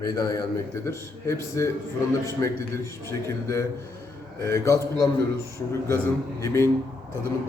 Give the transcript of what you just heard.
Meydana gelmektedir. Hepsi fırında pişmektedir. Hiçbir şekilde gaz kullanmıyoruz. Çünkü gazın yemeğin tadını